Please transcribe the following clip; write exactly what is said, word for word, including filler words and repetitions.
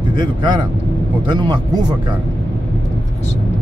Do cara, rodando uma curva, cara.